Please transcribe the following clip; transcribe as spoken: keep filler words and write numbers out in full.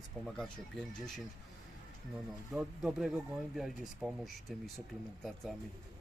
Wspomagacze pięć, dziesięć. No, no, do dobrego gołębia idzie wspomóż tymi suplementacjami.